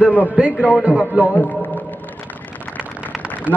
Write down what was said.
Them a big round of applause.